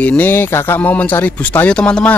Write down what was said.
Ini kakak mau mencari bus Tayo teman-teman.